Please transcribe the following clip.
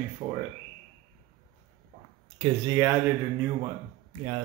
For it because he added a new one. Yeah,